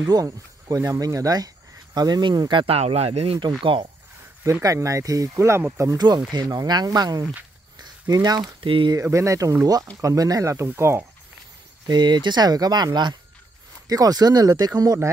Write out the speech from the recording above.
Ruộng của nhà mình ở đây và bên mình cải tạo lại, bên mình trồng cỏ. Bên cạnh này thì cũng là một tấm ruộng thì nó ngang bằng như nhau, thì ở bên này trồng lúa, còn bên này là trồng cỏ. Thì chia sẻ với các bạn là cái cỏ sươn này là T01 đấy.